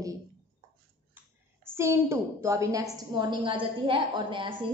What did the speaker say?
Scene 2, तो अभी next morning आ जाती है और नया सीन।